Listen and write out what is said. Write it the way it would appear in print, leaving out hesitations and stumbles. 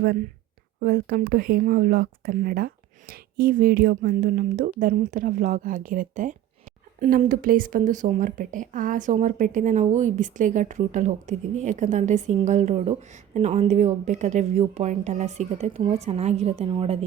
Welcome to Hema vlogs Kannada. ಈ video ಬಂದು ನಮ್ಮದು ಧರ್ಮಸ್ಥಳ ವ್ಲಾಗ್ ಆಗಿರುತ್ತೆ. ನಮ್ಮದು ಪ್ಲೇಸ್ ಬಂದು ಸೋಮವಾರಪೇಟೆ. ಆ ಸೋಮವಾರಪೇಟೆಯಿಂದ ನಾವು ಈ ಬಿಸ್ಲೆಘಾಟ್ ರೂಟಲ್ಲಿ ಹೋಗ್ತಿದ್ದೀವಿ. ಯಾಕಂತಂದರೆ ಸಿಂಗಲ್ ರೋಡು, ನಾನು on the way ಹೋಗ್ಬೇಕಾದ್ರೆ ವ್ಯೂ ಪಾಯಿಂಟ್ ಎಲ್ಲ ಸಿಗುತ್ತೆ, ತುಂಬ ಚೆನ್ನಾಗಿರುತ್ತೆ ನೋಡೋದಕ್ಕೆ.